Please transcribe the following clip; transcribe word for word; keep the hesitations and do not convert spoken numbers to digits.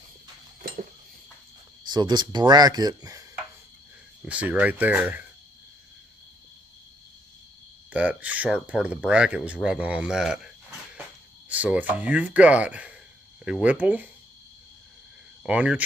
So this bracket, you see right there, that sharp part of the bracket was rubbing on that. So if you've got a Whipple on your